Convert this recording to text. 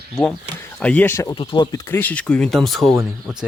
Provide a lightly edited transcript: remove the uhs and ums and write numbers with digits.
ВОМ. А є ще отут во під кришечкою, він там схований. Оце.